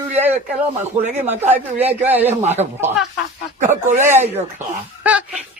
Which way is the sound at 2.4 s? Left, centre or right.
Right.